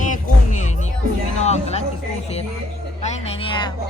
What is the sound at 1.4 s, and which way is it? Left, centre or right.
Music, centre.